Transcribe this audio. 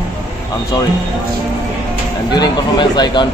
I'm sorry. And during performance I can't.